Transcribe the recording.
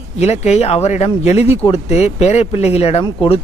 இலக்கை அவரிடம் எழுதி கொடுத்து பேரை பிள்ளைகளிடம் கொடுத்து.